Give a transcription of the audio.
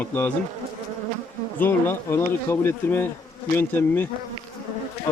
Lazım. Zorla anarı kabul ettirme yöntemimi.